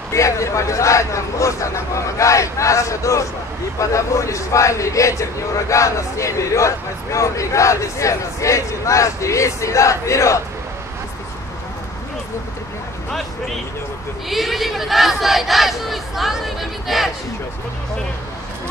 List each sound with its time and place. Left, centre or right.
0.1 s speech: left
14.3 s speech: centre